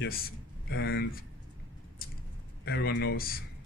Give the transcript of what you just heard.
Yes, and everyone knows.